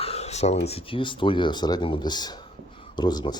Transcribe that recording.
Сам NCT стоїть в середньому десь роздрібна.